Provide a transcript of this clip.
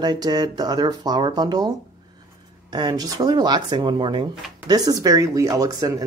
I did the other flower bundle and just really relaxing one morning. This is very Lee Ellickson